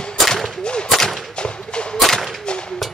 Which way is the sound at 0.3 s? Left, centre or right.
Centre.